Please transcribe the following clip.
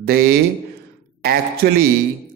They actually